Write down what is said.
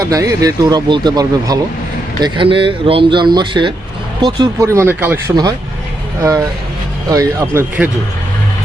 নাই, রেট ওরা বলতে পারবে ভালো। এখানে রমজান মাসে প্রচুর পরিমাণে কালেকশন হয় ওই আপনার খেজুর।